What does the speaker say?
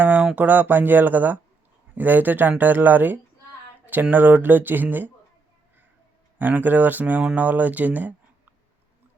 మేము కూడా పని చేయాలి కదా. ఇదైతే 10 టైర్ లారీ, చిన్న రోడ్లు వచ్చేసింది. వెనక రివర్స్ మేము ఉన్న వల్ల వచ్చింది.